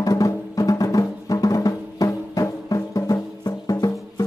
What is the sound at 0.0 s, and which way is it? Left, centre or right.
Music, left.